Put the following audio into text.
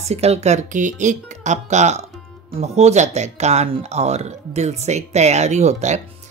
Classical करके एक आपका हो जाता है, कान और दिल से एक तैयारी होता है।